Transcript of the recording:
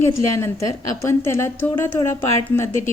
घेतल्यानंतर आपण त्याला थोडा थोडा पार्टमध्ये.